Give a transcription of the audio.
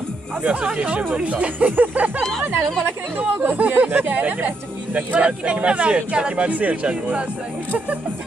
Mi az, hogy később dobta? Sajnálom, valakinek dolgoznia is kell, nem lehet csak így. Neki már szélcsend volt.